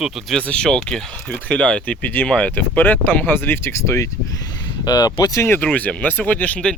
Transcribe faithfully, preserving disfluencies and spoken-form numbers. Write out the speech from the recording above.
Тут дві защёлки відхиляєте і підіймаєте вперед, там газліфтик стоїть. Е, По ціні, друзі, на сьогоднішній день.